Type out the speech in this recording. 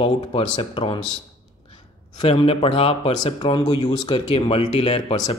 About perceptrons. फिर हमने पढ़ा परसेप्ट्रॉन को यूज़ करके मल्टी लेयर।